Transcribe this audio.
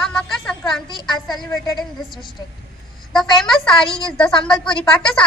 Makar Sankranti are celebrated in this district. The famous sari is the Sambalpuri Patta.